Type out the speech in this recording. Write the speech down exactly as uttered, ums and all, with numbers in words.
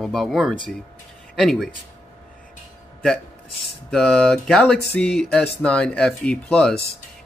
About warranty. Anyways, that the Galaxy S nine F E Plus.